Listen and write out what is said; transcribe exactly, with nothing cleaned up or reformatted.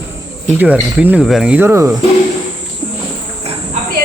இங்கே பாருங்க, பின்னுக்கு பாருங்க. இது ஒரு.